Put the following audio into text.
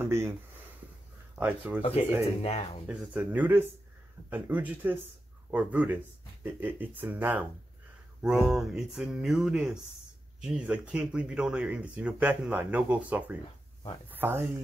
Being. Alright, so okay, it's a noun. Is it a nudist, an ugitus, or Buddhist? It's a noun. Wrong. It's a nudist. Jeez, I can't believe you don't know your English. You know, back in line. No gold star for you. Fine. Fine.